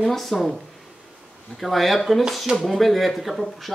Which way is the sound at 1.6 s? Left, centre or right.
Centre.